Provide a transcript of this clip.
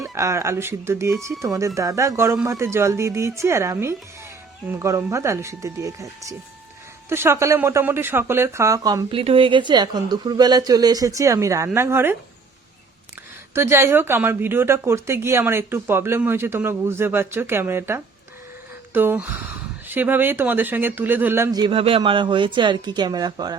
আর আলু সিদ্ধ দিয়েছি। তোমাদের দাদা গরম ভাতে জল দিয়ে দিয়েছি, আর আমি গরম ভাত আলু সিদ্ধ দিয়ে খাচ্ছি। তো সকালে মোটামুটি সকলের খাওয়া কমপ্লিট হয়ে গেছে। এখন দুপুরবেলা চলে এসেছি আমি রান্নাঘরে। তো যাই হোক, আমার ভিডিওটা করতে গিয়ে আমার একটু প্রবলেম হয়েছে, তোমরা বুঝতে পারছো ক্যামেরাটা। তো সেভাবেই তোমাদের সঙ্গে তুলে ধরলাম যেভাবে আমার হয়েছে আর কি ক্যামেরা করা।